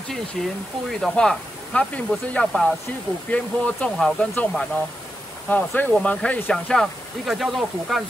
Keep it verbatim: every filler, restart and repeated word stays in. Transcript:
进行复育的话，它并不是要把溪谷边坡种好跟种满哦，好，所以我们可以想象一个叫做骨干。